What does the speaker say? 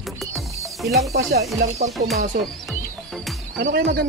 Ilang pa siya, ilang pang pumasok. Ano kaya maganda?